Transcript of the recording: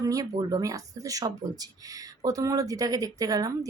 নিয়ে বলবো, আমি আস্তে আস্তে সব বলছি। প্রথম হলো দিদাকে দেখতে গেলাম।